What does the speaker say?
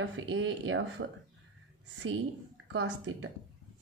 FAFC cos theta.